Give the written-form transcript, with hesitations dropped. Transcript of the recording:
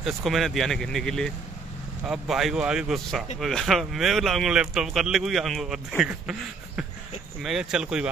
इसको मैंने दिया नहीं खेलने के लिए। अब भाई को आगे गुस्सा, मैं भी लाऊंगा लैपटॉप, कर ले कोई आऊंगा और देख। तो मैं क्या चल कोई बात।